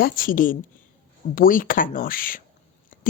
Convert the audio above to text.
ছিলেন বৈখানস।